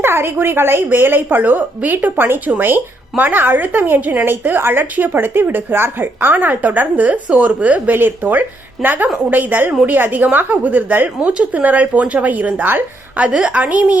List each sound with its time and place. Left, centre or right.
0.0 s a woman's voice: right